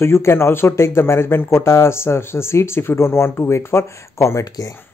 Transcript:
So you can also take the management quota seats if you don't want to wait for COMEDK.